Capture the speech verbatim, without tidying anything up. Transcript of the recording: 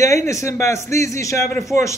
Yonasan Bas Lizi should have a four.